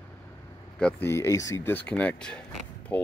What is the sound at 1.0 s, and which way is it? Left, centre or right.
Speech, left.